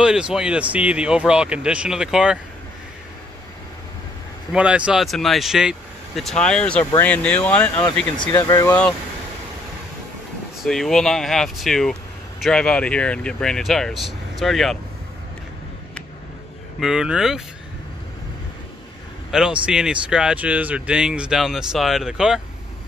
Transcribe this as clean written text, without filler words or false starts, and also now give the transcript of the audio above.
Really just want you to see the overall condition of the car. From what I saw, it's in nice shape. The tires are brand new on it. I don't know if you can see that very well. So you will not have to drive out of here and get brand new tires. It's already got them. Moonroof. I don't see any scratches or dings down this side of the car.